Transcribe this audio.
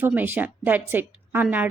Information, that's it అన్నాడు.